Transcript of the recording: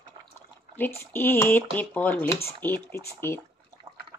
Let's eat, people. Let's eat, let's eat.